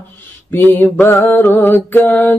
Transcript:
ببركة.